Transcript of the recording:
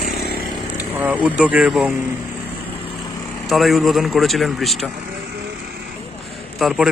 উদ্যোগে এবং তারাই উদ্বোধন করেছিলেন ব্রিজটা। তারপরে।